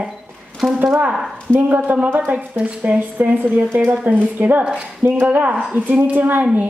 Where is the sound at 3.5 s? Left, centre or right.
Right.